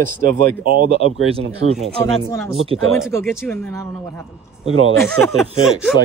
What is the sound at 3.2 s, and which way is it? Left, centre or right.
Speech, centre.